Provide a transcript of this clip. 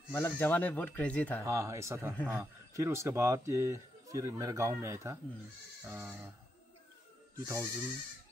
मतलब जवान में बहुत क्रेजी था। हाँ, हाँ, ऐसा था। हाँ, फिर उसके बाद ये फिर मेरे गांव में आया था। 2000।